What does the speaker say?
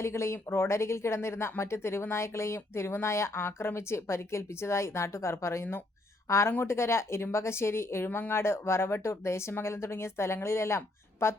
കളെയും റോഡരികിൽ കിടന്നിരുന്ന മറ്റ് തെരുവുനായ്ക്കളെയും തെരുവുനായ ആക്രമിച്ച് പരിക്കേൽപ്പിച്ചതായി നാട്ടുകാർ പറയുന്നു. ആറങ്ങോട്ടുകര, ഇരുമ്പകശ്ശേരി, എഴുമങ്ങാട്, വറവട്ടൂർ, ദേശമംഗലം തുടങ്ങിയ സ്ഥലങ്ങളിലെല്ലാം 10